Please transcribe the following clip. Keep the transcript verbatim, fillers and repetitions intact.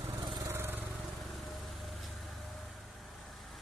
(no speech)